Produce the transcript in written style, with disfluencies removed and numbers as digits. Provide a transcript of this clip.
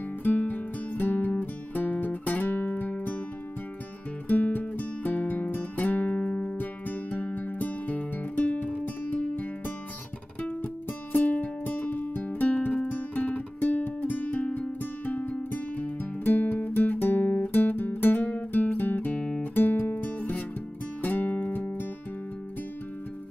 (no speech)